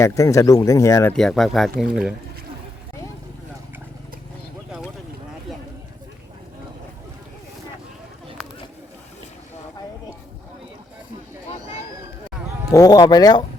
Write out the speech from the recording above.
กทั้งสะดุ้งทั้งเหียละเตียกพักๆนี่เลย โอ้เอาไปแล้ว